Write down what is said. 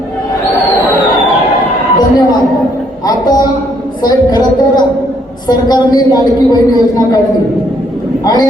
धन्यवाद. आता साहेब, खरं तर सरकारने लाडकी बहीण योजना काढली आणि